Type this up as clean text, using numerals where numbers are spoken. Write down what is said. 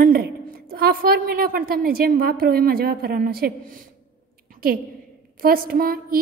100. તો આ ફોર્મ્યુલા પણ તમને જેમ વાપરો એમાં જ વાપરવાનો છે કે ફર્સ્ટમાં.